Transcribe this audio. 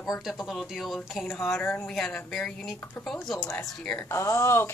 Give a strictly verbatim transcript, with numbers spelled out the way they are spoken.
Worked up a little deal with Kane Hodder, and we had a very unique proposal last year. Oh,